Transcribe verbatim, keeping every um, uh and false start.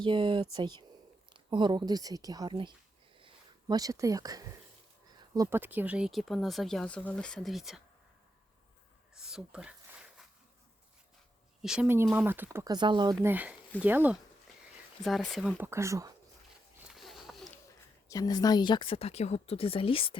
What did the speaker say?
Є цей горох, дивіться, який гарний. Бачите, як лопатки вже які поназав'язувалися, дивіться. Супер. І ще мені мама тут показала одне діло. Зараз я вам покажу. Я не знаю, як це так його туди залізти.